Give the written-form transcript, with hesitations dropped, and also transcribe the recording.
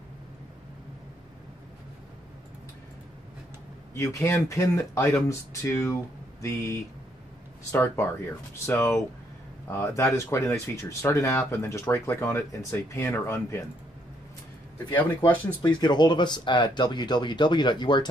You can pin items to the start bar here. So that is quite a nice feature. Start an app and then just right click on it and say pin or unpin. If you have any questions, please get a hold of us at www.urtech.ca.